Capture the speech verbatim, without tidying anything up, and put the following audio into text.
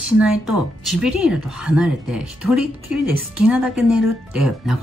しないと、チビリーナと離れて一人っきりで好きなだけ寝るってなか